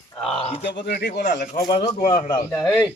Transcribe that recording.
ઈ તો બધું ઠીક, ઓલા લખવા પાછો ડોળા હડાવે. એ.